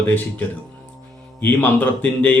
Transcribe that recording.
ഉപദേശിച്ചത്. ഈ മന്ത്രത്തിന്റെ.